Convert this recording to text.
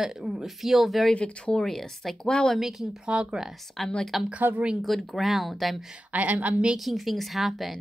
to feel very victorious. Like, wow, I'm making progress. I'm covering good ground. I'm making things happen.